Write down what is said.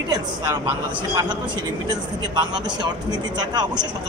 Remittance তারা বাংলাদেশে পাঠাতো, সেই রেমিটেন্স থেকে বাংলাদেশের অর্থনীতির চাকা অবশ্যই সচল।